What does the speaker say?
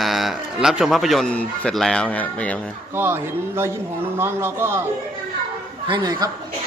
รับชมภาพยนตร์เสร็จแล้วฮะเป็นไงบ้างฮะ ก็เห็นรอยยิ้มของน้องๆ เราก็ ให้เหนื่อยครับ